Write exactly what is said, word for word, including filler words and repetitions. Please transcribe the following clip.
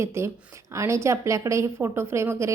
घेते आणि जे आपल्याकडे हे फोटो फ्रेम वगैरे.